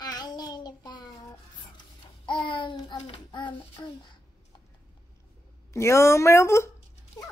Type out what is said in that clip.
I learned about You don't remember? No.